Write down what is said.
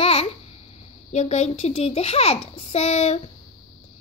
Then you're going to do the head. So